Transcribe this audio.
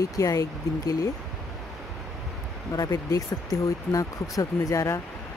किया है एक दिन के लिए। और आप ये देख सकते हो इतना खूबसूरत नज़ारा।